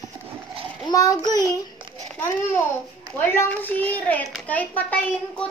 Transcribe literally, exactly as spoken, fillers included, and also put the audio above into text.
Umaga eh. Nan mo, walang sirit. Kahit patayin ko.